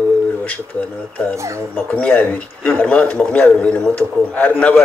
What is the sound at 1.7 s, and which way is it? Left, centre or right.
A man's voice, left.